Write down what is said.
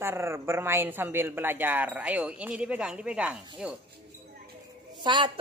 Bermain sambil belajar. Ayo, ini dipegang, dipegang. Yuk. Satu.